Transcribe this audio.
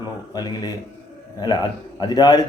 അല്ലെങ്കിൽ അല്ല, അതിദാരിദ്ര്യം.